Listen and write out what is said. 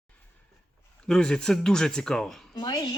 Друзі, це дуже цікаво. Майже.